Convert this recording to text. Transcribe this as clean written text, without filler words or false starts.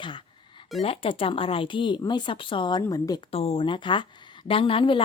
ค่ะ และจะจำอะไรที่ไม่ซับซ้อนเหมือนเด็กโตนะคะ ดังนั้นเวลา